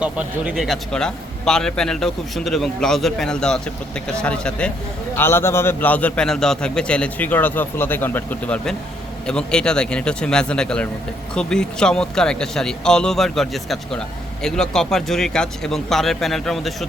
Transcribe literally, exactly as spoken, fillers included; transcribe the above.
Copper জরি দিয়ে কাজ করা। পাড়ের প্যানেলটাও খুব সুন্দর এবং ব্লাউজের প্যানেল দেওয়া আছে। প্রত্যেকটা শাড়ির সাথে আলাদাভাবে ব্লাউজের প্যানেল দেওয়া থাকবে, চাইলে থ্রি কোয়ার্টার অথবা ফুল হাতায় কনভার্ট করতে পারবেন। এবং এটা দেখেন, এটা হচ্ছে ম্যাজেন্ডা কালারের মধ্যে খুবই চমৎকার একটা শাড়ি, all over gorgeous কাজ করা। এগুলো কপার জরির কাজ এবং পাড়ের প্যানেলটার মধ্যে।